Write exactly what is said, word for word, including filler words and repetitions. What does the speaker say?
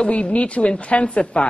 We need to intensify.